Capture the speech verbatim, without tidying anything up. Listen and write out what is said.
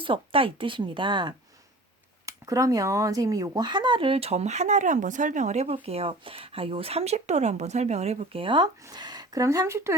수 없다 이 뜻입니다. 그러면 선생님이 요거 하나를, 점 하나를 한번 설명을 해볼게요. 아, 요 삼십 도를 한번 설명을 해볼게요. 그럼 삼십 도.